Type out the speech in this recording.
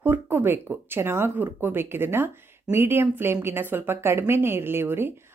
ಹುರ್ಕೋಬೇಕು, ಚೆನ್ನಾಗಿ ಹುರ್ಕೋಬೇಕು ಇದನ್ನು. ಮೀಡಿಯಮ್ ಫ್ಲೇಮ್ಗಿನ್ನ ಸ್ವಲ್ಪ ಕಡಿಮೆನೇ ಇರಲಿ ಉರಿ.